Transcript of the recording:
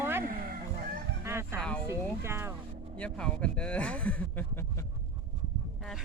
อน ผ้าสามสีเจ้า อย่าเผากันเด้อ ผ้า